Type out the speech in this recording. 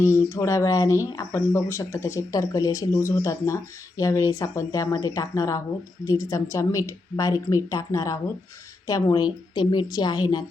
आणि थोड्या वेळाने आपण बघू शकता त्याचे टरकले असे लूज होतात ना, यावेळेस आपण त्यामध्ये टाकणार आहोत 1.5 चमचा मीठ, बारीक मीठ टाकणार आहोत. त्यामुळे ते मीठ जे आहे ना.